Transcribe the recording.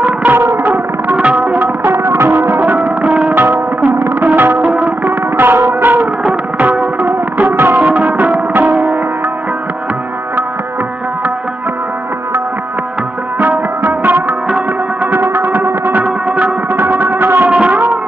(no speech)